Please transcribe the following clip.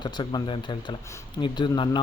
ಮಾತಾಡ್ಸೋಕೆ ಬಂದೆ ಅಂತ ಹೇಳ್ತಾಳೆ. ಇದು ನನ್ನ.